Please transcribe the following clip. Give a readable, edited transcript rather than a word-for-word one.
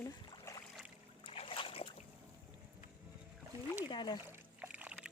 นะ นี่ได้เลย